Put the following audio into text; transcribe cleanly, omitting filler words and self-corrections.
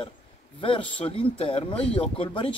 Verso l'interno e io col baricentro.